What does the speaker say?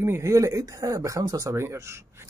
جنيه، هي لقيتها ب 75 قرش.